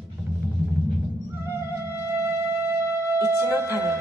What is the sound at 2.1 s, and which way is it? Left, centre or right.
Music, right.